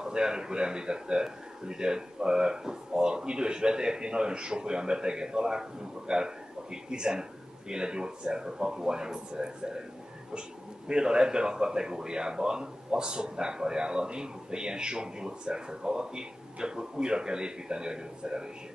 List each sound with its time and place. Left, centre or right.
0.0 s speech: centre
10.9 s speech: right